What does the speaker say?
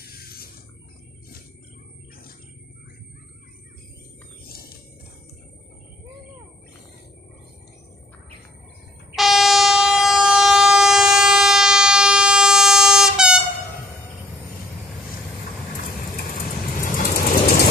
(no speech)